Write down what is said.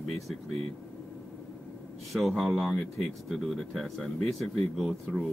Basically show how long it takes to do the test and basically go through.